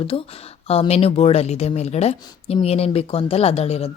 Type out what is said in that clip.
Menu ಬೋರ್ಡಲ್ಲಿದೆ ಮೇಲ್ಗಡೆ, ನಿಮ್ಗೆ ಏನೇನು ಬೇಕು ಅಂತೆಲ್ಲ ಅದರಲ್ಲಿರೋದು.